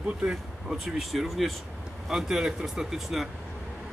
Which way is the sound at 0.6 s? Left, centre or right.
Centre.